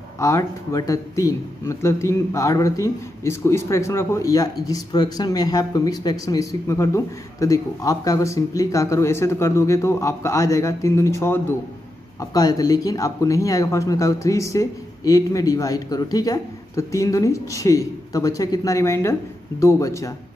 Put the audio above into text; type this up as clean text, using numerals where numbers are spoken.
8/3, मतलब 3 8/3, इसको इस फ्रैक्शन में रखो या जिस फ्रैक्शन में है आपको मिक्स फ्रैक्शन में इसी में कर दो। तो देखो आप क्या करो, सिंपली क्या करो, ऐसे तो कर दोगे तो आपका आ जाएगा 3 दूनी 6 2 आपका आ जाता है, लेकिन आपको नहीं आएगा फर्स्ट में, क्या 3 से 8 में डिवाइड करो, ठीक है। तो 3 दूनी 6, तो बचा कितना रिमाइंडर, 2 बचा।